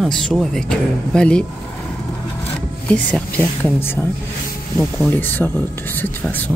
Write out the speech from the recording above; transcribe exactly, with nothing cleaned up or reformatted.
Un seau avec balai et serpillière comme ça. Donc on les sort de cette façon.